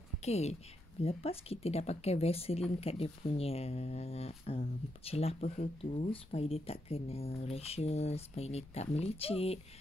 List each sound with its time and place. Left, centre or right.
0.2 s a woman's voice: left